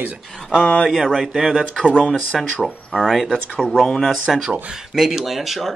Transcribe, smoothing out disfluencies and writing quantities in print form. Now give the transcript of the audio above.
Yeah, right there. That's Corona Central. All right, that's Corona Central. Maybe Landshark.